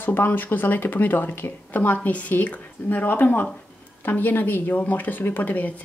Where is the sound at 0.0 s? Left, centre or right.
Left.